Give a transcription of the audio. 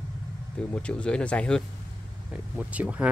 Từ 1,5 triệu nó dài hơn. Đấy, 1,2 triệu.